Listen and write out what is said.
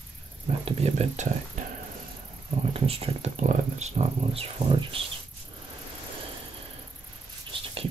Meant to be a bit tight. I want to constrict the blood. That's not what it's for. Just to keep.